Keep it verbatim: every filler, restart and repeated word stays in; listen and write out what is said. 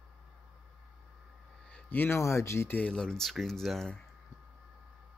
You know how G T A loading screens are.